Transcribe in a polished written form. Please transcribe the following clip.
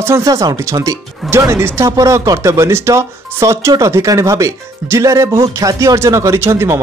ପ୍ରଶଂସା ସାଉଁଟିଛନ୍ତି। ଜଣେ ନିଷ୍ଠାପର, କର୍ତ୍ତବ୍ୟନିଷ୍ଠ, ସଚ୍ଚୋଟ ଅଧିକାରୀ ଭାବେ ଜିଲ୍ଲାରେ ବହୁ ଖ୍ୟାତି ଅର୍ଜନ କରିଛନ୍ତି।